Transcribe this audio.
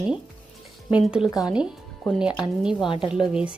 మెంతులు కానీ కొన్ని అన్ని వాటర్లో వేసి.